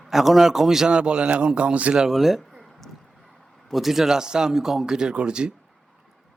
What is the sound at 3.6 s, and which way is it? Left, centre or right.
A man's voice, centre.